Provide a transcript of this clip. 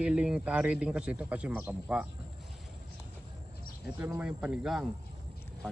Siling tari din kasi ito kasi makamukha. Ito naman yung panigang.